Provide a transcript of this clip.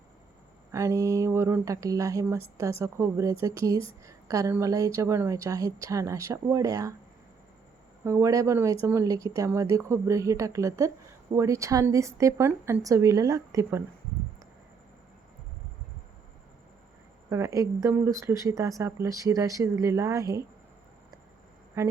आणि वरून टाकलेला आहे मस्त असा खोबऱ्याचा किस, कारण मला याच्या बनवायच्या आहेत छान अशा वड्या. मग वड्या बनवायचं म्हणले की त्यामध्ये खोबरंही टाकलं तर वडी छान दिसते पण आणि चवीला लागते पण. बघा एकदम लुसलुशीत असा आपला शिरा शिजलेला आहे. आणि